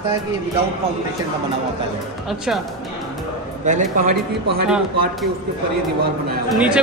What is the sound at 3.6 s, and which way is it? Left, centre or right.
Speech, right.